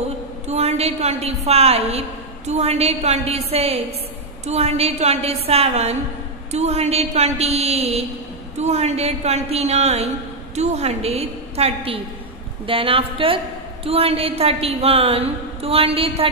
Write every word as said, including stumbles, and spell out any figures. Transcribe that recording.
two hundred twenty-five, two hundred twenty-six, two hundred twenty-seven, two hundred twenty-eight, two hundred twenty-nine, two hundred thirty. Then after two hundred thirty-one, two hundred thirty.